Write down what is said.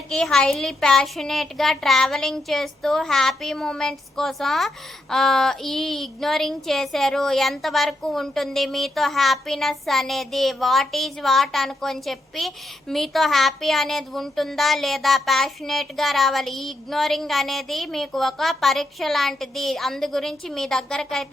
Highly ప్యాషనేట్గా travelling చేస్తూ happy moments కోసం ఈ ఇగ్నోరింగ్ చేశారు. ఎంతవరకు ఉంటుంది మీతో హ్యాపీనెస్ అనేది? What is what అనుకొని చెప్పి మీతో హ్యాపీ అనేది ఉంటుందా లేదా? ప్యాషనేట్గా రావాలి. ఈ ఇగ్నోరింగ్ అనేది మీకు ఒక పరీక్ష లాంటిది. అందు గురించి మీ దగ్గరకైతే.